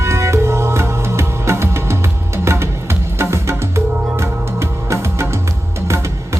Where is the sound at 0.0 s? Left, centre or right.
Right.